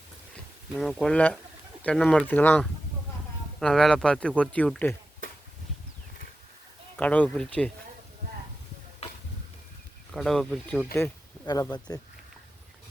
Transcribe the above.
நம்ம கொல்லை தென்னை மரத்துக்கெல்லாம் நான் வேலை பார்த்து கொத்தி விட்டு கடவை பிரித்து விட்டு வேலை பார்த்து.